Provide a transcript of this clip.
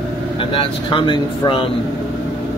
And that's coming from